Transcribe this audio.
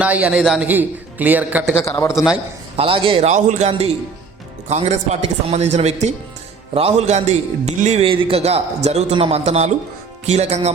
అనే దానికి క్లియర్ కట్గా కనబడుతున్నాయి. అలాగే రాహుల్ గాంధీ కాంగ్రెస్ పార్టీకి సంబంధించిన వ్యక్తి. రాహుల్ గాంధీ ఢిల్లీ వేదికగా జరుగుతున్న మంతనాలు కీలకంగా.